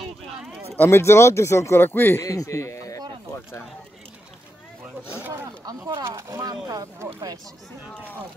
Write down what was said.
A mezzanotte sono ancora qui. Sì, per forza. Ancora manca pesce, sì?